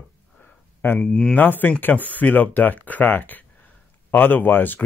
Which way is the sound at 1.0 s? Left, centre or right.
Centre.